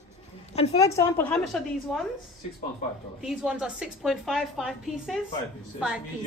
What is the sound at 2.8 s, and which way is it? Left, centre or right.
Speech, left.